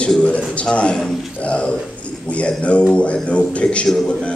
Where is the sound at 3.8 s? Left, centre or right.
Centre.